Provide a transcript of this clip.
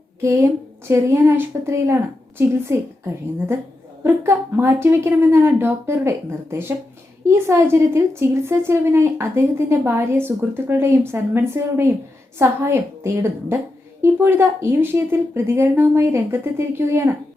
KM Cherian ആശുപത്രിയിലാണ് ചികിത്സയിൽ കഴിയുന്നത്. വൃക്ക മാറ്റിവെക്കണമെന്നാണ് ഡോക്ടറുടെ നിർദ്ദേശം. ഈ സാഹചര്യത്തിൽ ചികിത്സാ ചെലവിനായി അദ്ദേഹത്തിന്റെ ഭാര്യ സുഹൃത്തുക്കളുടെയും സന്മനസ്സുകളുടെയും സഹായം തേടുന്നുണ്ട്. ഇപ്പോഴിതാ ഈ വിഷയത്തിൽ പ്രതികരണവുമായി രംഗത്തെത്തിയിരിക്കുകയാണ്.